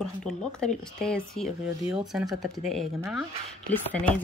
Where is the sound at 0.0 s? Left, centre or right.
Centre.